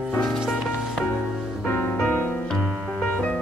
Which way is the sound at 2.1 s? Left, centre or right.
Left.